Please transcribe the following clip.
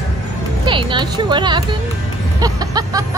Okay, not sure what happened.